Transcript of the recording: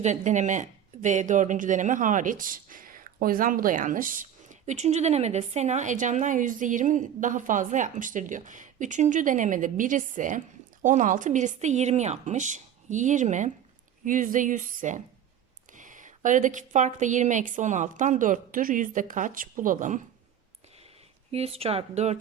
Deneme ve dördüncü deneme hariç. O yüzden bu da yanlış. Üçüncü denemede Sena Ecem'den %20 daha fazla yapmıştır diyor. Üçüncü denemede birisi 16, birisi de 20 yapmış. 20 %100 ise aradaki fark da 20 eksi 16'dan 4'tür. Yüzde kaç bulalım. 100 çarpı 4.